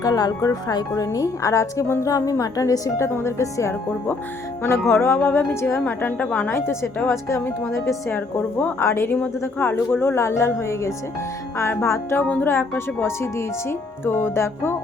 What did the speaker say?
লাল করে ফ্রাই করে নিই। আর আজকে বন্ধুরা আমি মাটন রেসিপিটা তোমাদেরকে শেয়ার করব, মানে ঘরোয়াভাবে আমি যেভাবে মাটনটা বানাই তো সেটাও আজকে আমি তোমাদেরকে শেয়ার করব। আর এরই মধ্যে দেখো আলুগুলো লাল লাল হয়ে গেছে, আর ভাতটাও বন্ধুরা একপাশে বসিয়ে দিয়েছি। তো দেখো।